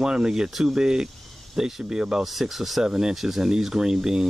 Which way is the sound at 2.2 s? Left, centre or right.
Centre.